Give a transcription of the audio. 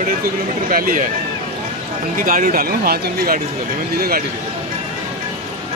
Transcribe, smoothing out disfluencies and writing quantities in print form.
150 kilometre पहले ही है, उनकी गाड़ी उठा लूँगा वहाँ से, उनकी गाड़ी से चलेंगे, दीजिए गाड़ी दीजिए।